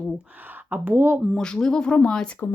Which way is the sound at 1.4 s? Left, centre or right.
Centre.